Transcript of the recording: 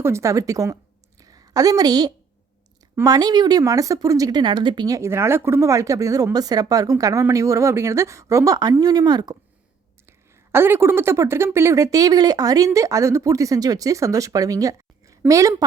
கொஞ்சம் தவிர்த்திக்கோங்க. அதே மாதிரி மனைவியுடைய மனசை புரிஞ்சுக்கிட்டு நடந்துப்பீங்க. இதனால் குடும்ப வாழ்க்கை அப்படிங்கிறது ரொம்ப சிறப்பாக இருக்கும். கணவன் மனைவி உறவு அப்படிங்கிறது ரொம்ப அந்யோன்யமாக இருக்கும். அதோடைய குடும்பத்தை பொறுத்த வரைக்கும் பிள்ளையுடைய தேவைகளை அறிந்து அதை வந்து பூர்த்தி செஞ்சு வச்சு சந்தோஷப்படுவீங்க. மேலும்.